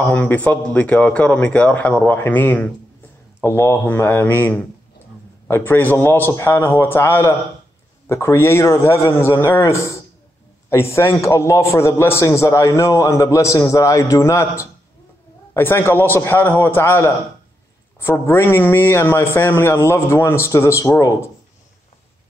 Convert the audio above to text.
بفضلك وكرمك أرحم الراحمين. اللهم آمين. I praise Allah subhanahu wa ta'ala, the creator of heavens and earth. I thank Allah for the blessings that I know and the blessings that I do not. I thank Allah subhanahu wa ta'ala for bringing me and my family and loved ones to this world.